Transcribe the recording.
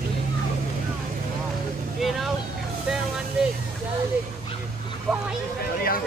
Okay, now stand one leg, the other leg.